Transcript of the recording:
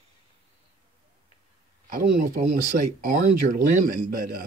I don't know if I want to say orange or lemon, but